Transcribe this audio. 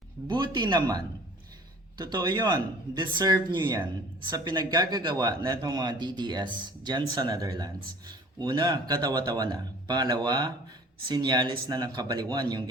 Buti naman. Totoo yon. Deserve nyo yan sa pinaggagawa na itong mga DDS dyan sa Netherlands. Una, katawa-tawa na. Pangalawa, sinyalis na ng kabaliwan yung